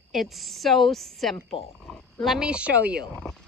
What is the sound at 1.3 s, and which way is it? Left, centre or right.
Speech, left.